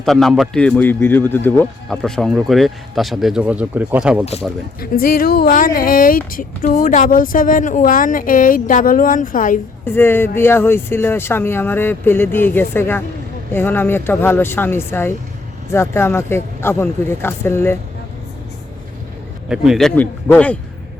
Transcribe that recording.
তার নাম্বারটি ওই ভিডিওতে দেবো, আপনারা সংগ্রহ করে তার সাথে যোগাযোগ করে কথা বলতে পারবেন। 01827718115। যে বিয়া হয়েছিল, স্বামী আমারে ফেলে দিয়ে গেছে গা। এখন আমি একটা ভালো স্বামী চাই, যাতে আমাকে আপন করে কাছে নিলে। এক মিনিট, এক মিনিট, গো। এই।